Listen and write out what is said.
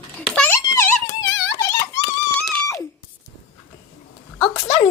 Akışlar.